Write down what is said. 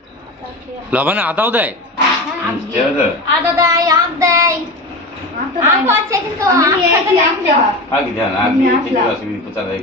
লবণে আদাও দেয়? আদা দেয়, আখ দেয়। আখ আছে কিন্তু আখ। আগে যান, আগে অসুবিধা।